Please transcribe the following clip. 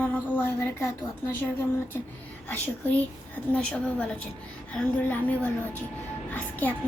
রহমতুল্লাহ বারাকাতু। আপনার সবাই কেমন আছেন? আশা করি আপনার সবাই ভালো আছেন। আলহামদুলিল্লাহ, আমিও ভালো আছি। আজকে।